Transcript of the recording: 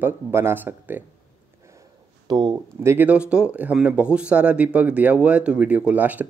बना सकते हैं। तो देखिए दोस्तों, हमने बहुत सारा दीपक दिया हुआ है, तो वीडियो को लास्ट।